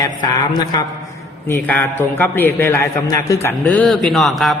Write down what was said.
83 นะครับ นี่ก็ตรงกับเลขหลายๆสำนักคือกันเด้อพี่น้องครับ